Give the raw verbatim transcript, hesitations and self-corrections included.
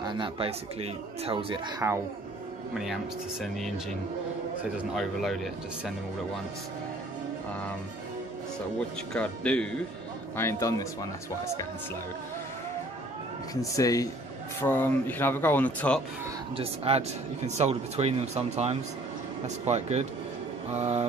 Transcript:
And that basically tells it how many amps to send the engine so it doesn't overload it, just send them all at once. Um, so what you gotta do, I ain't done this one, that's why it's going slow. You can see from, you can either go on the top and just add, you can solder between them sometimes, that's quite good. Um,